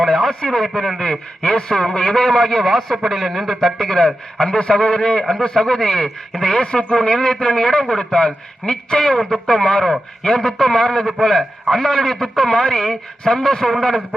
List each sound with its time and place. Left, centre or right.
0.1 s a man's voice: centre
2.0 s a man's voice: left
2.2 s a man's voice: centre
3.9 s a man's voice: left
4.4 s a man's voice: left